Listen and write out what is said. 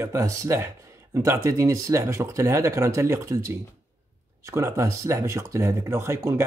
عطاه السلاح؟ انت عطيتيني السلاح باش نقتل هذاك، راه انت اللي قتلتي. شكون عطاه السلاح باش يقتل هذاك؟ لو خا يكون كاع.